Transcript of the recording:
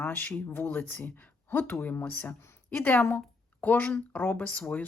Нашій вулиці. Готуємося. Ідемо. Кожен робить свою.